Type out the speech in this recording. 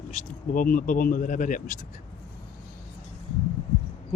Yapmıştım. Babamla beraber yapmıştık.